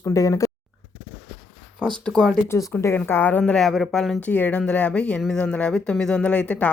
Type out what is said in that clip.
చూసుకుంటే కనుక first quality చూసుకుంటే కనుక 650 రూపాయల నుంచి 750, 850, 900 అయితే టాప్.